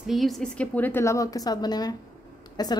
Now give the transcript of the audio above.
Sleeves इसके पूरे तिल्ला work के साथ बने हुए हैं। ऐसा।